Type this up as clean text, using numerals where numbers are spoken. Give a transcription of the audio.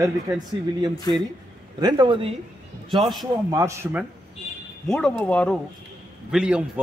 We can see William Carey. రెండవది జాషువా మార్ష్మన్, మూడవ వారు విలియం.